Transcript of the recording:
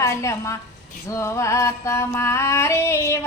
જોવા તમારી.